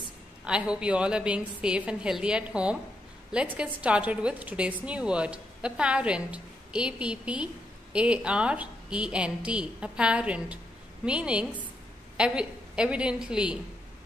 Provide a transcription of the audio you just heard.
I hope you all are being safe and healthy at home. Let's get started with today's new word, apparent. A-P-P-A-R-E-N-T, apparent. Meanings, evidently.